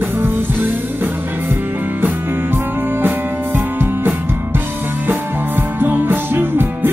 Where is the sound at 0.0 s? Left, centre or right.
Right.